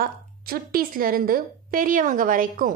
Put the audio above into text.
சுட்டீஸ்லேருந்து பெரியவங்க வரைக்கும்.